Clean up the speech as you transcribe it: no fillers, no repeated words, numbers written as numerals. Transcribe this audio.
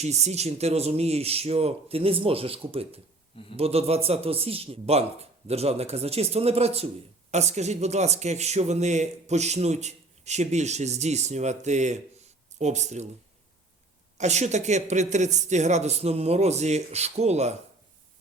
Січень, ти розумієш, що ти не зможеш купити. Бо до 20 січня банк, державне казначейство не працює. А скажіть, будь ласка, якщо вони почнуть ще більше здійснювати обстріли, а що таке при 30-градусному морозі школа?